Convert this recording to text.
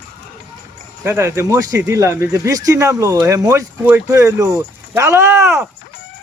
দাদা যে মসজি দিলাম, এই যে বৃষ্টি নামলো, হে মহিষ কই থই এলো? হ্যালো।